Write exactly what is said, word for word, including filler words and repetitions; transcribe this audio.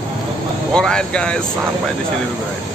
Alright guys, sampai di sini dulu guys.